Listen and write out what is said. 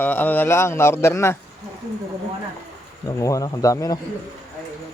Ano na lang, na-order na. Nanguha na, ang dami no.